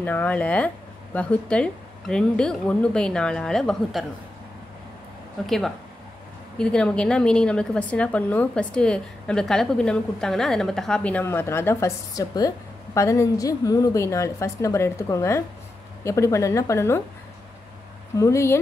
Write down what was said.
4 வகுத்தல் 2 1/4 வகுத்தரணும். ஓகேவா? இதுக்கு நமக்கு என்ன மீனிங்? நம்மளுக்கு ஃபஸ்ட்டு என்ன பண்ணணும்? ஃபஸ்ட்டு நம்மளுக்கு கலப்பு பின்னம்னு கொடுத்தாங்கன்னா அதை நம்ம தகா பின்னம் மாற்றணும். அதுதான் first step. 15 3/4 first number எடுத்துக்கோங்க. எப்படி பண்ணணும், என்ன பண்ணணும்? முழு எண்.